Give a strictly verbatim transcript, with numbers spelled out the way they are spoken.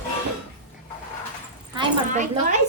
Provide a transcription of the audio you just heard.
Hi ಮಾಡು ಬಬ್ಲು.